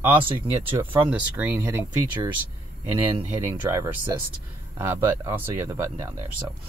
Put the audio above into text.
Also, you can get to it from the screen, hitting features and then hitting driver assist. But also you have the button down there. So.